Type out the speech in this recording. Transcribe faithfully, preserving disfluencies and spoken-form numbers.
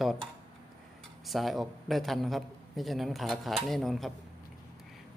ถอด สายออกได้ทันนะครับ ไม่ฉะนั้นขาขาดแน่นอนครับ